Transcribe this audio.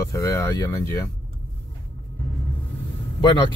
Se ve ahí en la MGM. Bueno, aquí.